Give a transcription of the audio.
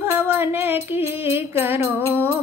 भवन की करो।